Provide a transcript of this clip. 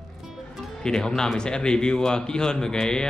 Thì để hôm nào mình sẽ review kỹ hơn về cái.